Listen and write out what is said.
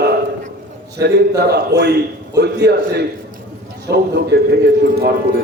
সেদিন তারা ওই ঐতিহাসিক সৌধকে ভেঙে চুরমার করে।